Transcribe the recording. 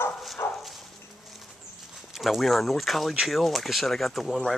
Now we are on North College Hill. Like I said, I got the one right